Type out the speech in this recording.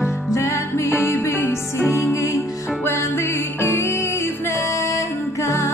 Let me be singing when the evening comes.